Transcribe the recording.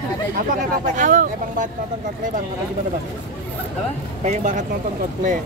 Abang emang pengen emang banget nonton Coldplay, Bang, atau gimana, Bang? Apa? Pengen banget nonton Coldplay.